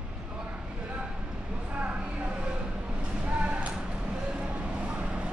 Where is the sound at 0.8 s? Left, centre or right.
Right.